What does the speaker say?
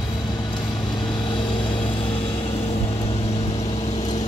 (no speech)